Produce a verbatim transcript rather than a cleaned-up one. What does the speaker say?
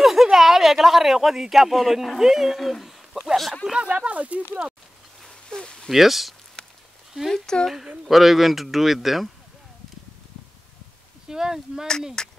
Yes? What are you going to do with them? She wants money.